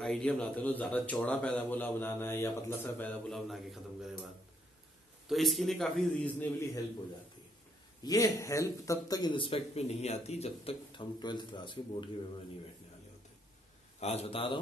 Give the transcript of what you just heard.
Idea बनाते हैं तो ज़्यादा चौड़ा पैराबोला बनाना है या पतला सा पैराबोला बना के ख़त्म करें बात, तो इसके लिए काफ़ी रीजनेबली हेल्प हो जाती है। ये हेल्प तब तक इन रिस्पेक्ट में नहीं आती जब तक हम 12th class के बोर्ड के पेपर में नहीं बैठने वाले होते। आज बता रहा हूँ।